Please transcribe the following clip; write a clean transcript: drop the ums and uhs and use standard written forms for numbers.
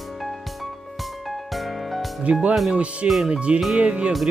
Грибами усеяны деревья,